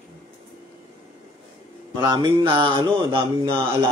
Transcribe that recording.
Maraming na, ano, daming na.